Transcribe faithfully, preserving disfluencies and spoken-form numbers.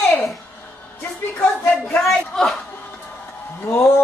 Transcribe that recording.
Just because that guy. No.